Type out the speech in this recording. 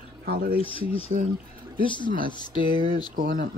Holiday season. This is my stairs going up.